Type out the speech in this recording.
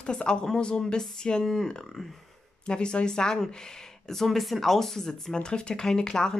Das auch immer so ein bisschen, na, wie soll ich sagen, so ein bisschen auszusitzen. Man trifft ja keine klaren